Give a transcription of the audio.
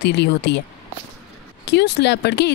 नुकीली होती है। क्यूस लेपर्ड के।